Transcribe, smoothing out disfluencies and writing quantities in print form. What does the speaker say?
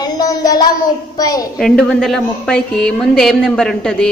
230. 230కి ముందు ఏం నెంబర్ ఉంటుంది?